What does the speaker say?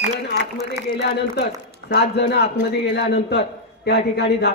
जण आतमध्ये गेल्यानंतर, 7 जण आतमध्ये गेल्यानंतर त्या ठिकाणी.